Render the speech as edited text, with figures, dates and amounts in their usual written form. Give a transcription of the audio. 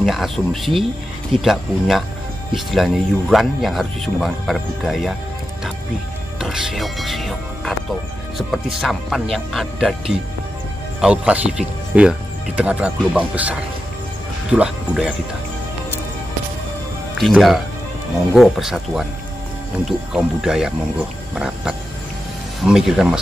Asumsi, tidak punya istilahnya iuran yang harus disumbangkan kepada budaya, tapi terseok-seok atau seperti sampan yang ada di Laut Pasifik, di tengah-tengah gelombang besar. Itulah budaya kita. Tinggal monggo persatuan untuk kaum budaya, monggo merapat, memikirkan.